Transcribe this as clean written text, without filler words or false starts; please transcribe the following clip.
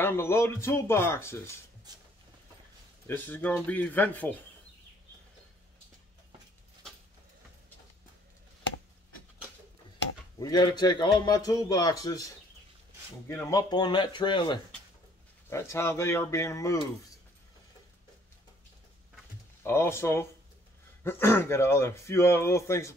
Time to load the toolboxes. This is going to be eventful. We got to take all my toolboxes and get them up on that trailer. That's how they are being moved. Also, got a few other little things to